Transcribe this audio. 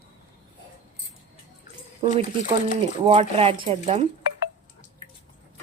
ఇప్పుడు వీటికి కొన్ని వాటర్ యాడ్ చేద్దాం.